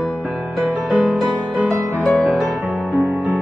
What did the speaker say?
(no speech)